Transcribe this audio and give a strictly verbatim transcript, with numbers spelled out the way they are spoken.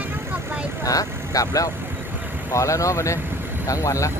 ต้องกลับไปด้วย ฮะกลับแล้ว พอแล้วเนาะวันนี้ ทั้งวันละ